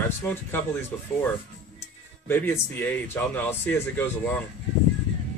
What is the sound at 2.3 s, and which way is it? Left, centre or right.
A man's voice, centre.